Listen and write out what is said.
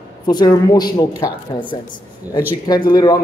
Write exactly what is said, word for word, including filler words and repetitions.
So it's an emotional cat kind of sense. Yeah. And she kind of later on.